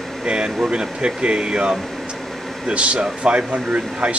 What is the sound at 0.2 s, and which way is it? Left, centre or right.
Speech, right.